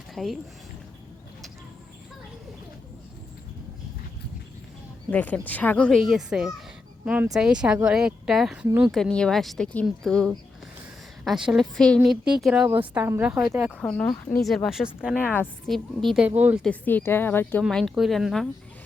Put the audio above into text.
দেখাই। দেখেন সাগর হয়ে গেছে। মন চাই এই সাগরে একটা নৌকা নিয়ে ভাসতে, কিন্তু আসলে ফেনীর দিকের অবস্থা, আমরা হয়তো এখনও নিজের বাসস্থানে আসছি বিদায় বলতেছি, এটা আবার কেউ মাইন্ড করেন না।